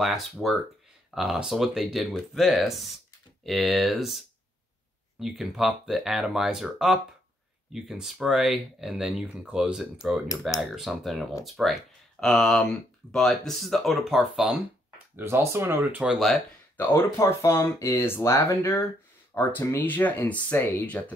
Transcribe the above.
Glass work. So what they did with this is you can pop the atomizer up, you can spray, and then you can close it and throw it in your bag or something and it won't spray. But this is the Eau de Parfum. There's also an Eau de Toilette. The Eau de Parfum is lavender, artemisia, and sage at the